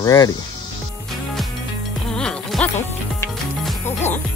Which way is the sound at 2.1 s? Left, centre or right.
Centre.